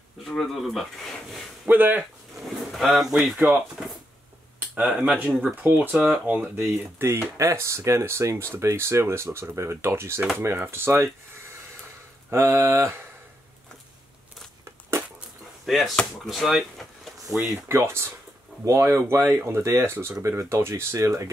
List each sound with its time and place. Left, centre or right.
0.2 s speech: centre
1.7 s speech: right
2.3 s livestock: centre
4.8 s speech: centre
5.9 s speech: centre
6.2 s speech: right
12.3 s speech: right
14.6 s crumpling: right
15.6 s speech: centre
17.3 s speech: right